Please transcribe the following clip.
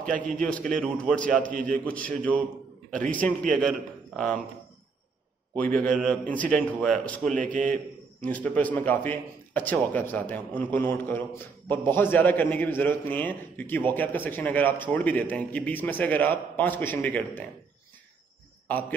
क्या कीजिए, उसके लिए रूट वर्ड्स याद कीजिए। कुछ जो रिसेंटली अगर कोई भी अगर इंसिडेंट हुआ है उसको लेके न्यूज़पेपर्स में काफ़ी अच्छे वोकैब्स आते हैं, उनको नोट करो। पर बहुत ज़्यादा करने की भी ज़रूरत नहीं है, क्योंकि वोकैब का सेक्शन अगर आप छोड़ भी देते हैं कि 20 में से अगर आप 5 क्वेश्चन भी करते हैं, आपके।